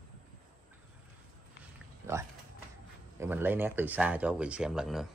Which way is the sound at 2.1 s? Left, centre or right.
Centre.